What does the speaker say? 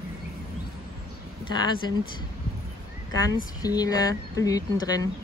Da sind ganz viele Blüten drin.